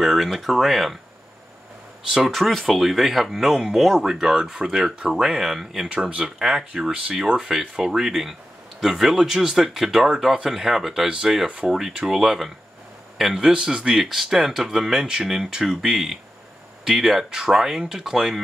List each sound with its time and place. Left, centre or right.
0.0 s speech: centre
2.1 s speech: centre
5.9 s speech: centre
11.1 s speech: centre
12.1 s speech: centre